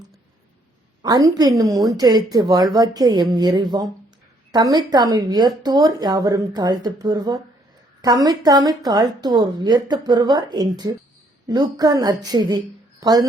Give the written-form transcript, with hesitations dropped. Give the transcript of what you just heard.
அன்பென்னும் மூன்றெழுத்தை வாழ்வாக்கிய எம் இறைவாம், தம்மை தாமே உயர்த்துவோர் யாவரும் தாழ்த்தப் பெறுவார், தம்மை தாமே தாழ்த்துவோர் உயர்த்தப் பெறுவார் என்று லூக்கா நற்செய்தி.